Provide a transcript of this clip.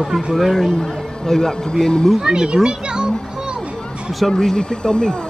People there, and I happened to be in the group. For some reason, he picked on me.